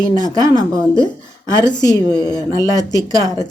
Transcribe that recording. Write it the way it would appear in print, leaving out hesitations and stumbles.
அப்படின்னாக்கா நம்ம வந்து அரிசி நல்லா திக்காக அரைச்சி.